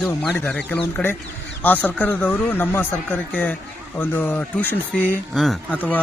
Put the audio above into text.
ಇದು ಮಾಡಿದ್ದಾರೆ. ಕೆಲವೊಂದು ಕಡೆ ಆ ಸರ್ಕಾರದವರು ನಮ್ಮ ಸರ್ಕಾರಕ್ಕೆ ಒಂದು ಟ್ಯೂಷನ್ ಫೀ ಅಥವಾ.